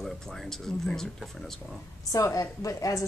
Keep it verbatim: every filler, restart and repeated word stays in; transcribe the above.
The appliances and things are different as well. So uh, but as a